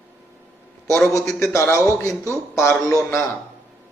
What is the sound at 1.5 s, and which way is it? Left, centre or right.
A man's voice, left.